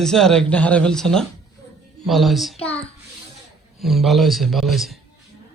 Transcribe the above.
দিছে আর একটা হারাই ফেলছে না, ভালো হয়েছে। ভালো হয়েছে, ভালো হয়েছে।